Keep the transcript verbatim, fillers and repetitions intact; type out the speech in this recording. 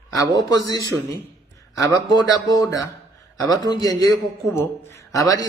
Aba opposition, aba boda boda, abatunja enjoye ku kkubo, abali.